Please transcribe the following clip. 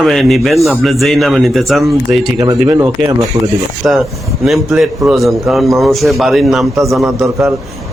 নামে নিবেন, আপনি যেই নামে নিতে চান, যেই ঠিকানা দিবেন, ওকে আমরা করে দিব। একটা নেম প্লেট প্রয়োজন, কারণ মানুষের বাড়ির নামটা জানার দরকার।